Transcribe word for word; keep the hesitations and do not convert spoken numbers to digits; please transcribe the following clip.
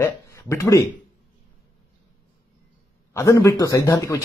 ಬಿಟ್ಬಿಡಿ. ಅದನ್ನು ಬಿಟ್ಟು ಸೈದ್ಧಾಂತಿಕ.